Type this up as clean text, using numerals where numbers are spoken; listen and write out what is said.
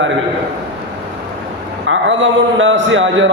அஅலமுன் நாசி அஜரா.